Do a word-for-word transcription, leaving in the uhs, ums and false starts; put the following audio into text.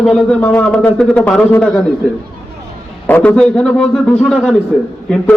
বলে যে মামা আমার কাছ থেকে তো বারোশো টাকা নিছে, অথচ এখানে বলছে দুশো টাকা নিছে, কিন্তু।